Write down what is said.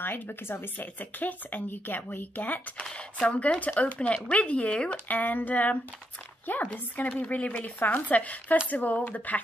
Because obviously it's a kit and you get what you get. So I'm going to open it with you, and yeah, this is going to be really, really fun. So first of all, the